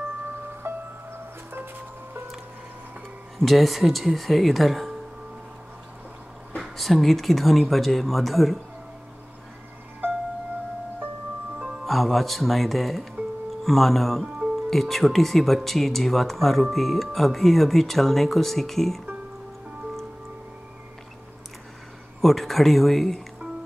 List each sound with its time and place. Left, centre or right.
0.6 s music: right
3.3 s speech: centre
6.6 s speech: centre
11.8 s speech: centre
22.2 s speech: centre